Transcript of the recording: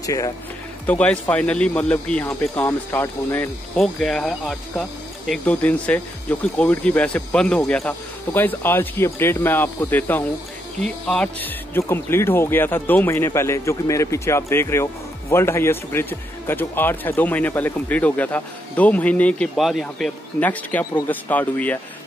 है। तो guys finally मतलब कि यहाँ पे काम स्टार्ट होने हो गया है आज का 1-2 दिन से, जो कि कोविड की वजह से बंद हो गया था। तो गाइस आज की अपडेट मैं आपको देता हूँ कि आर्च जो कंप्लीट हो गया था 2 महीने पहले, जो कि मेरे पीछे आप देख रहे हो world highest bridge का जो आर्च है 2 महीने पहले कंप्लीट हो गया था। 2 महीने के बाद यहाँ पे अब नेक्स्ट क्या प्रोग्रेस स्टार्ट हुई है।